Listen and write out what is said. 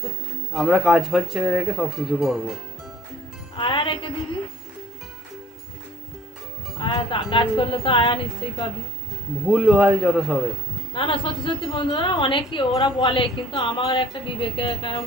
আমরা কাজ ফাজ ছেড়ে রেখে সব কিছু করবো। আয়া রেখে দিবি, আয়া কাজ করলে তো আয়া নিশ্চয়ই পাবি। ভুল ভাল যত সবে। না না, সত্যি সত্যি বন্ধুরা, অনেকে ওরা বলে, কিন্তু আমার একটা বিবেকে কেমন।